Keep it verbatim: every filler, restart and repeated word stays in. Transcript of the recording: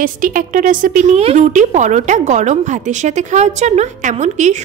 Tasty একটা recipe নিয়ে। রুটি, পরোটা, গরম ভাতের সাথে খাওয়ার জন্য, এমনকি।